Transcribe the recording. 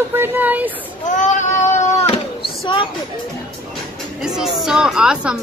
Super nice. Oh, so This is so awesome.